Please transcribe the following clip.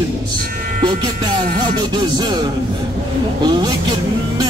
Will get the hell they deserve. Wicked men.